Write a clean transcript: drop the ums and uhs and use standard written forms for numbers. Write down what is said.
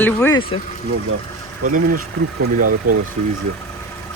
Любуєшся? Ну да. Вони мені ж круг поміняли повністю везде.